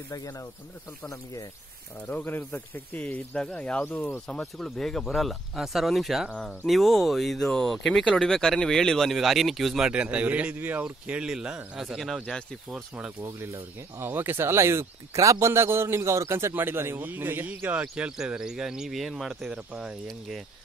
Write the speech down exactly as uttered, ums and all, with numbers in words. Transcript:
ಇದ್ದಾಗ ಏನಾಗುತ್ತೆ ಅಂದ್ರೆ ಸ್ವಲ್ಪ ನಮಗೆ ರೋಗ ನಿರೋಧಕ ಶಕ್ತಿ ಇದ್ದಾಗ ಯಾವುದು ಸಮಸ್ಯೆಗಳು ಬೇಗ ಬರಲ್ಲ. ಸರ್ ಒಂದು ನಿಮಿಷ, ನೀವು ಇದು ಕೆಮಿಕಲ್ ಹೊಡಿಬೇಕಾದ್ರೆ ನೀವು ಹೇಳಿಲ್ವಾ ನಿಮಗೆ ಆರ್ಗ್ಯಾನಿಕ್ ಯೂಸ್ ಮಾಡ್ರಿ ಅಂತ? ಹೇಳಿದ್ವಿ, ಅವ್ರು ಕೇಳಲಿಲ್ಲ, ಅದಕ್ಕೆ ನಾವು ಜಾಸ್ತಿ ಫೋರ್ಸ್ ಮಾಡಕ್ ಹೋಗ್ಲಿಲ್ಲ ಅವ್ರಿಗೆ. ಓಕೆ ಸರ್, ಅಲ್ಲ ಕ್ರಾಪ್ ಬಂದಾಗ ಹೋದ್ರೆ ನಿಮ್ಗೆ ಅವ್ರು ಕನ್ಸಲ್ಟ್ ಮಾಡಿಲ್ವಾ ನೀವು? ಈಗ ಈಗ ಕೇಳ್ತಾ ಇದಾರೆ, ಈಗ ನೀವ್ ಏನ್ ಮಾಡ್ತಾ ಇದಾರಪ್ಪ ಹೆಂಗೆ.